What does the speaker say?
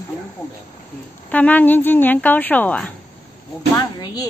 大妈，您今年高寿啊？我81。